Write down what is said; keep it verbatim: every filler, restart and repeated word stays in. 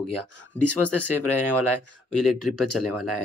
गया। Dishwasher safe रहने वाला है, इलेक्ट्रिक पर चलने वाला है।